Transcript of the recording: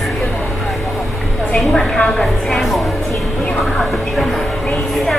請勿靠近車門，請不要靠近車門。Please stand.